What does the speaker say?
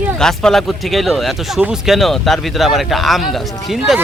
গাছপালা কোত্থেকে এলো, এত সবুজ কেন? তার ভিতরে আবার একটা আম গাছ। চিন্তা।